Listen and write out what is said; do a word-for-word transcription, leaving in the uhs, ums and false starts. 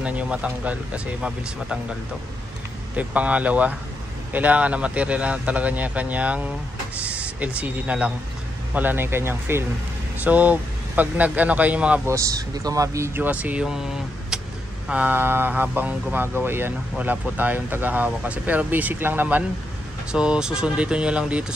Na nyo matanggal kasi mabilis matanggal to. Ito yung pangalawa. Kailangan na material na talaga niya kanyang L C D na lang. Wala na yung kanyang film. So pag nag ano kayo mga boss, hindi ko ma-video kasi yung uh, habang gumagawa yan, wala po tayong tagahawak kasi, pero basic lang naman. So susundito nyo lang dito.